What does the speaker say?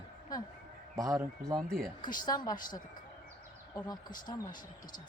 Heh. Baharın kullandı ya. Kıştan başladık. Ona kıştan başladık geçen.